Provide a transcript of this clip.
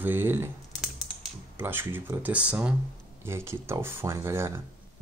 Ver ele, plástico de proteção, e aqui tá o fone, galera.